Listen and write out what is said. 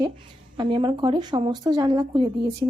আমি আমার ঘরের সমস্ত জানলা খুলে দিয়েছিলাম।